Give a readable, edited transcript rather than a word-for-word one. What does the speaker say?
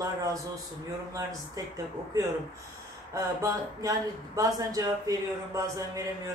Allah razı olsun. Yorumlarınızı tek tek okuyorum. Yani bazen cevap veriyorum, bazen veremiyorum.